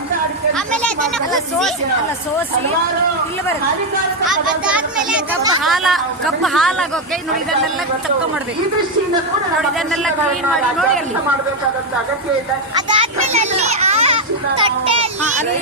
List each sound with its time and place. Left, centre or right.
0.5 s speech: centre
4.3 s a woman's voice: centre
9.6 s a woman's voice: centre
12.9 s children playing: centre
14.6 s a child's voice: centre